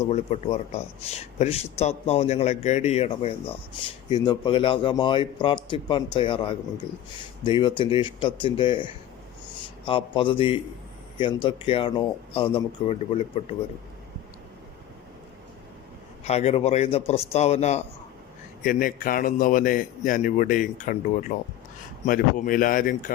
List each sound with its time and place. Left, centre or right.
0.0 s speech: left
16.2 s a man's voice: left